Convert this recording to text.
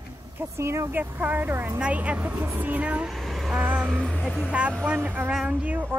Casino gift card or a night at the casino, if you have one around you, or